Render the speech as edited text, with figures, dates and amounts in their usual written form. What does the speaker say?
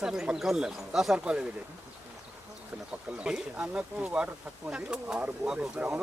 పక్కనే. దాసరపల్లి విలేజ్. పక్కన. అన్నకు వాటర్ తక్కువ ఉంది. గ్రౌండ్.